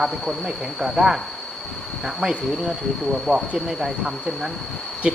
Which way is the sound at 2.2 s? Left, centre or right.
Centre.